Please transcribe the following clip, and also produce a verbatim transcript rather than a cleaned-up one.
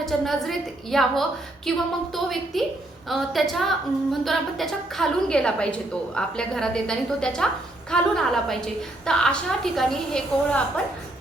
नजरेत यावं किंवा मग तो व्यक्ती त्याच्या म्हणतो ना आपण त्याच्या खालून गेला पाहिजे, तो आपल्या घरात येताना तो त्याच्या खालून आला पाहिजे. तर अशा ठिकाणी हे कोहळं आपण.